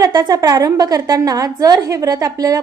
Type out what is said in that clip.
व्रताचा प्रारंभ करताना जर हे व्रत आपल्याला